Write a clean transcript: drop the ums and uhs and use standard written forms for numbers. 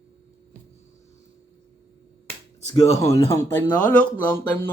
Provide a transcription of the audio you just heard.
Let's go. Long time no look, long time no.